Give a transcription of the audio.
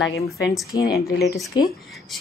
అలాగే మీ ఫ్రెండ్స్కి అండ్ రిలేటివ్స్కి.